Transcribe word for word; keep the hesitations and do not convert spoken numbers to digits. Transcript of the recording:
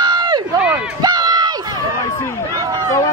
Go! Go! Go, A C! Go!